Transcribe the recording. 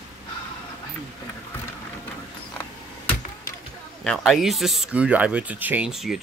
I need better credit card rewards. Now, I used a screwdriver to change the